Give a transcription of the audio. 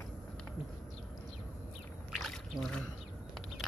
Wow.